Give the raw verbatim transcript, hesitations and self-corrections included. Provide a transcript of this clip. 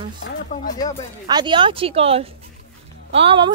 Adiós, baby. Adiós, chicos. Oh, vamos.